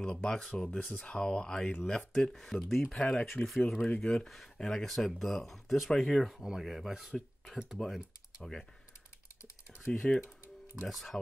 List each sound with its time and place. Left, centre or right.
0.0 s speech: centre
4.0 s speech: centre
8.4 s speech: centre
10.0 s speech: centre
10.9 s speech: centre